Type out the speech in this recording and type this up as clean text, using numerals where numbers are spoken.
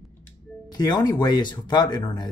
The only way is without internet.